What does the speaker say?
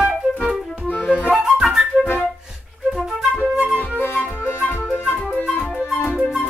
(no speech)